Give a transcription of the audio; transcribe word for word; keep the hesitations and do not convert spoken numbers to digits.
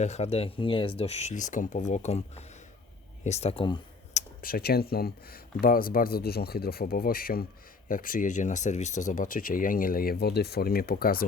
H D nie jest dość śliską powłoką, jest taką przeciętną, ba-, z bardzo dużą hydrofobowością. Jak przyjedzie na serwis, to zobaczycie, ja nie leję wody w formie pokazu.